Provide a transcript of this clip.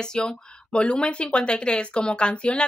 Volumen 53 como canción.